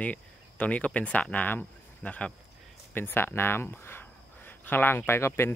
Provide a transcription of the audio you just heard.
ตรงนี้ก็เป็นสระน้ำนะครับ เป็นสระน้ำ ข้างล่างไปก็เป็น